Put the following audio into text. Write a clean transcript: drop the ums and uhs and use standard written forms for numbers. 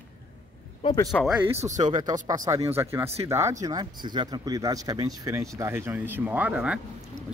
Bom, pessoal, é isso. Você ouve até os passarinhos aqui na cidade, né? Vocês veem a tranquilidade, que é bem diferente da região onde a gente mora, né?